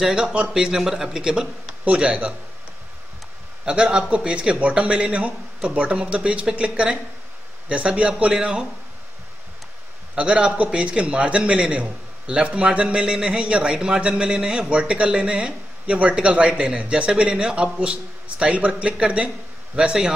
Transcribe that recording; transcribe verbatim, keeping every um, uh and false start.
जाएगा और page number applicable हो जाएगा। अगर आपको पेज के बॉटम में लेने हो तो bottom of the page पे क्लिक करें, जैसा भी आपको लेना हो। अगर आपको पेज के मार्जिन में लेने हो, लेफ्ट मार्जिन में लेने हैं या राइट मार्जिन में लेने हैं, वर्टिकल लेने हैं या वर्टिकल राइट लेने हैं, जैसे भी लेने हो आप उस स्टाइल पर क्लिक कर दें। वैसे यहाँ।